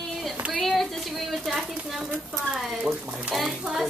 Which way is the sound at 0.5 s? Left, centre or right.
Centre.